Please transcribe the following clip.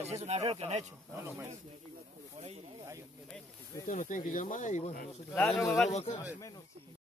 Es un arreglo que han hecho. Ustedes nos tienen que llamar y bueno, nosotros claro, vale. Acá.